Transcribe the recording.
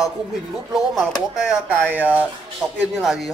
Khung hình đút lỗ mà nó có cái cài cọc yên như là gì.